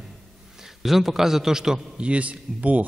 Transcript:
То есть он показывает то, что есть Бог.